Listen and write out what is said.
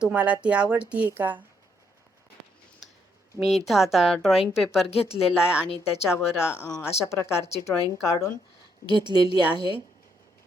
तुम्हाला ती आवडतीये का? मी इथं आता ड्रॉइंग पेपर घेतलेला आहे आणि त्याच्यावर अशा प्रकारची ड्रॉइंग काढून घेतलेली आहे.